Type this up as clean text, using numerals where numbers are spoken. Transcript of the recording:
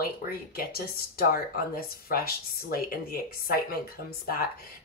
Where you get to start on this fresh slate and the excitement comes back.